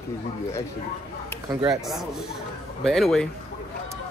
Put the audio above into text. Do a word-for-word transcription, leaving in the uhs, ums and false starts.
Video, actually. Congrats. But anyway.